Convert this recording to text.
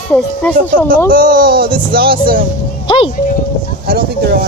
This is from Mom. Oh, this is awesome. Hey! I don't think they're on.